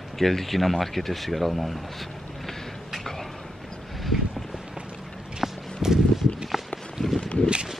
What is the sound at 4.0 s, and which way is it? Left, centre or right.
Vehicle, centre.